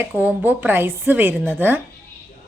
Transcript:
Combo price വരുന്നത്.